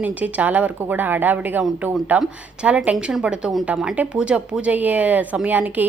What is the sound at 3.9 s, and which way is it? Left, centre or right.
A woman's voice, right.